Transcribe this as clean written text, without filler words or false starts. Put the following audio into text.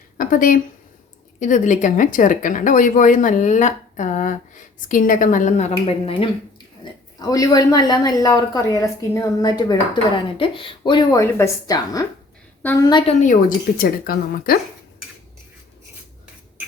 അപ്പോൾ അതേ ഇത് ഇതിലേക്ക് അങ്ങ് ചേർക്കണുണ്ട്. ഒലിവ് ഓയിൽ നല്ല സ്കിന്നൊക്കെ നല്ല നിറം വരുന്നതിനും, ഒലിവ് ഓയിൽ നല്ലതെന്ന് എല്ലാവർക്കും അറിയാലോ, സ്കിന്ന് നന്നായിട്ട് വെളുത്ത് വരാനായിട്ട് ഒലിവ് ഓയിൽ ബെസ്റ്റാണ്. നന്നായിട്ടൊന്ന് യോജിപ്പിച്ചെടുക്കാം നമുക്ക്.